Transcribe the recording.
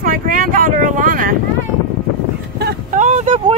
My granddaughter, Alana. Oh, the boy.